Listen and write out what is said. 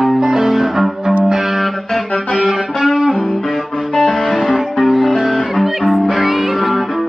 It's like scream.